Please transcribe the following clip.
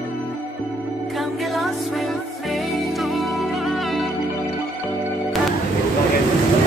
Come get lost with me.